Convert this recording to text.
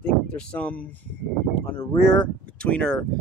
I think there's some on the rear between her